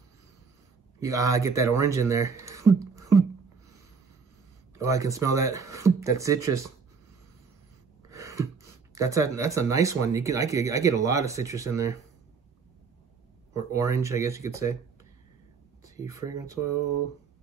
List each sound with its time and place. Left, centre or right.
0.9 s speech: centre
4.7 s speech: centre
8.1 s a sound: centre
8.9 s speech: centre
13.5 s speech: centre
15.8 s speech: centre